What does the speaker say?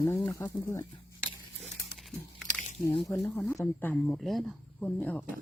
นึงนะคะเพื่อนๆ แหนงเพิ่นเนาะค่ะเนาะต่ำๆหมดแล้วนะคนไม่ออกแล้ว